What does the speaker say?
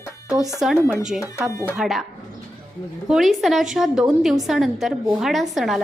तो सण म्हणजे हा बोहाडा. होळी सणाच्या 2 दिवसानंतर बोहाडा सणाला.